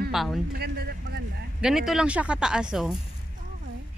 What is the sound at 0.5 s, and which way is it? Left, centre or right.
Speech, right.